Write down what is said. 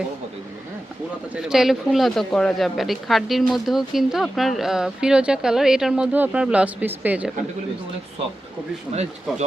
চাইলে ফুল হাতা করা যাবে। আর এই খাড্ডির মধ্যেও কিন্তু আপনার ফিরোজা কালার, এটার মধ্যেও আপনার ব্লাউজ পিস পেয়ে যাবেন। অনেক সফট, মানে।